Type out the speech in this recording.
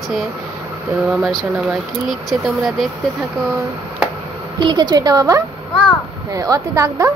তো আমার সোনামা কি লিখছে তোমরা দেখতে থাকো। কি লিখেছো এটা বাবা? হ্যাঁ, অতে দাগ দাও।